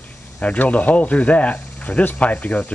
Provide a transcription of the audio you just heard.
I drilled a hole through that for this pipe to go through.